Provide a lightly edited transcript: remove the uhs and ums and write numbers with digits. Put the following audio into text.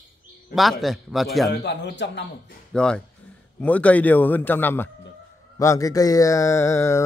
Bát này và thiển. Toàn hơn trăm năm rồi. Rồi. Mỗi cây đều hơn trăm năm mà. Vâng, cái cây.